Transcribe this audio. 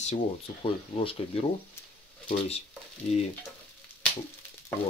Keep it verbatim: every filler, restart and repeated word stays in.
Всего вот сухой ложкой беру, то есть и вот.